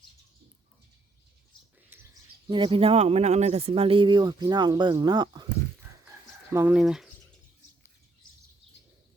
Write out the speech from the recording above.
นี่แหละพี่น้องแม่น้องเนยก็สิมารีวิวให้พี่น้องเบิ่งเนาะ มองนี่ไหม